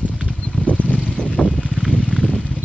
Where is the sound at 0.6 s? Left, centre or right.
Left.